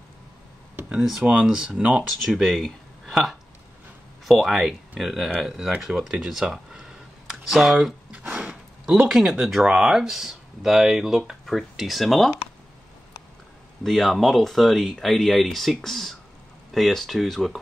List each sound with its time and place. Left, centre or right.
1.0 s speech: centre
2.0 s speech: centre
4.3 s speech: centre
8.1 s a sound: centre
9.1 s speech: centre
13.8 s speech: centre